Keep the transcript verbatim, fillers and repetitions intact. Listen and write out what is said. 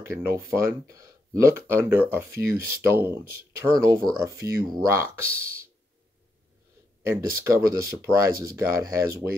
And no fun. Look under a few stones, turn over a few rocks, and discover the surprises God has waiting.